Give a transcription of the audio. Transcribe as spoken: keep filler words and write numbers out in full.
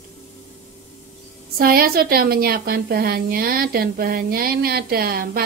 Saya sudah menyiapkan bahannya, dan bahannya ini ada empat.